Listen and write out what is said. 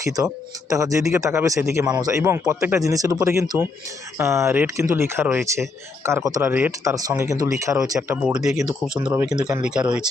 দেখো, যেদিকে তাকাবে সেদিকে মানুষ এবং প্রত্যেকটা জিনিসের উপরে কিন্তু রেট কিন্তু লেখা রয়েছে, কার কতটা রেট তার সঙ্গে কিন্তু লেখা রয়েছে একটা বোর্ড দিয়ে কিন্তু খুব সুন্দরভাবে কিন্তু এখানে লেখা রয়েছে।